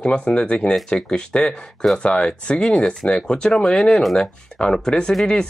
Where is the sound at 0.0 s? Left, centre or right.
Centre.